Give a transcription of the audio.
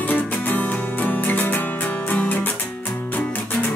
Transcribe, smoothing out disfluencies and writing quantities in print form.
(no speech)